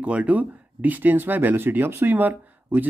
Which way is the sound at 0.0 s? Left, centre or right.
Right.